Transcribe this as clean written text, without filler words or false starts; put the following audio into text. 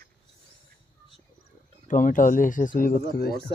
Tomato হলে এসে চুরি করতে পেরেছে।